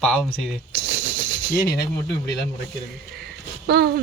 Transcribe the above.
பாவம் செய்தேன்? ஏன் எனக்கு மட்டும் இப்படிலாம் நடக்கிறது?